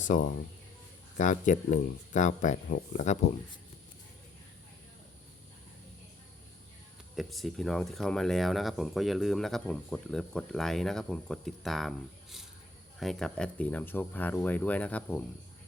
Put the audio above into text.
2 971 986 นะครับผม FC พี่น้องที่เข้ามาแล้วนะครับผมก็อย่าลืมนะครับผมกด love กดไลค์นะครับผมกดติดตาม ให้กับแอดตีนำโชคพารวยด้วยนะครับผม